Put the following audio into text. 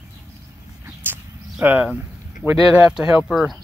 We did have to help her.